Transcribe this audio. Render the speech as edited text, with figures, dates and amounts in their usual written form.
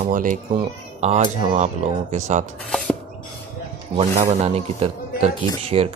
अस्सलामुअलैकुम। आज हम आप लोगों के साथ वंडा बनाने की तरकीब शेयर।